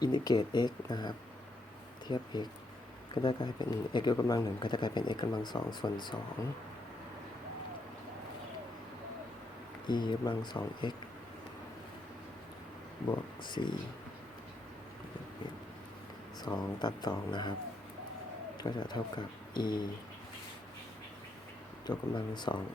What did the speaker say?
Integrate x นะครับ เทียบ x ก็จะกลายเป็น x ยกกำลังหนึ่งก็จะกลายเป็น x กำลังสองส่วนสอง e กำลังสอง x บวกสี่2ตัด2นะครับ ก็จะเท่ากับ e ยกกำลังสอง